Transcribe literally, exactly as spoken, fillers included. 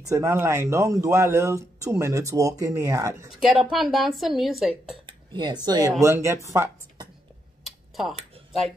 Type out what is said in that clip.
And lying down, do a little two minutes walk in the yard. Get up and dance to music. Yeah, so you Yeah. won't get fat. Talk. Like.